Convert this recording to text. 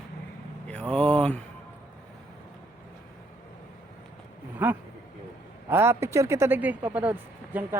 Yun. Ha? Picture kita digdi, Papa Dods. Diyan ka.